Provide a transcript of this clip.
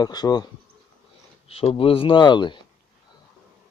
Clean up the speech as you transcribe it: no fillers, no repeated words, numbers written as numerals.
Так що, щоб ви знали.